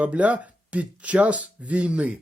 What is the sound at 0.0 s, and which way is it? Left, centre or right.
Speech, right.